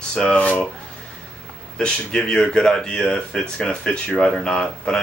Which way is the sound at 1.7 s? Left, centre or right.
Centre.